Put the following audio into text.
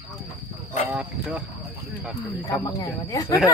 ປາດເຖາະ ຄັກອີ່ຫຼີ ຄຳບັກໃຫຍ່ວ່າເດ້.